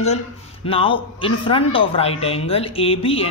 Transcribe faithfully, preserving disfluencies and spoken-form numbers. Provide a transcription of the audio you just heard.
Now in front of right angle A B.